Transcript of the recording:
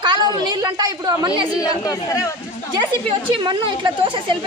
కాలువలు నీళ్ళంట ఇప్పుడు మన్ను వేసింది. జేసీబీ వచ్చి మన్ను ఇట్లా తోసేసి.